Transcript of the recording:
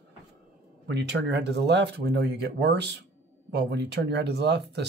When you turn your head to the left, we know you get worse. Well, when you turn your head to the left, the